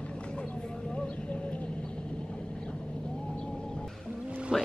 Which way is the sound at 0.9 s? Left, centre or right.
Left.